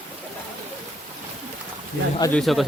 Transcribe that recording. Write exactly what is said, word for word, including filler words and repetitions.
આ જોઈ શકો છો.